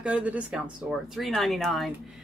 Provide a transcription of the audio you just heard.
Go to the discount store, $3.99.